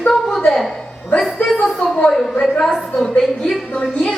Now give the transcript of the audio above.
Хто буде вести за собою прекрасну, тендітну, ніжну?